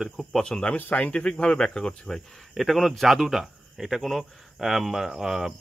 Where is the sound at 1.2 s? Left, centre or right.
Left.